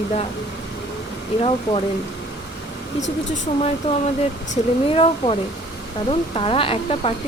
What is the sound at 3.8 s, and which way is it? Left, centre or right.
Speech, left.